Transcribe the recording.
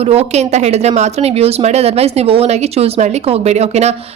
Okay ಅಂತ ಹೇಳಿದ್ರೆ ಮಾತ್ರ ನೀವು ಯೂಸ್ ಮಾಡಿ, ಅದರ್ವೈಸ್ ನೀವು ಓನ್ ಆಗಿ ಚೂಸ್ ಮಾಡ್ಲಿಕ್ಕೆ ಹೋಗಬೇಡಿ, ಓಕೆನಾ?